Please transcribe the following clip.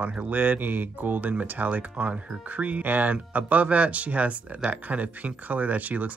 On her lid, a golden metallic on her crease, and above that she has that kind of pink color that she looks